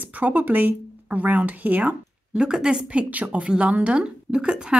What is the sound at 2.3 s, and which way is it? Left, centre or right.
A woman's voice, centre.